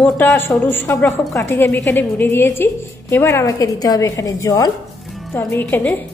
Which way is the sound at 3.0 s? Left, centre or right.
Left.